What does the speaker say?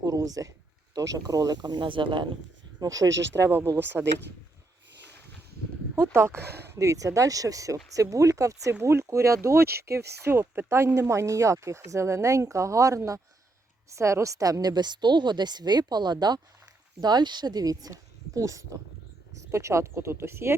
Кукурузи. Теж кроликам на зелену. Ну, щось же ж треба було садити. Отак, дивіться, далі все. Цибулька в цибульку, рядочки, все, питань нема ніяких. Зелененька, гарна. Все ростем, не без того, десь випала, да? Далі, дивіться, пусто. Спочатку тут ось є.